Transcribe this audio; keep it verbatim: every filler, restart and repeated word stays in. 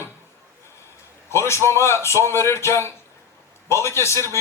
Konuşmama son verirken Balıkesir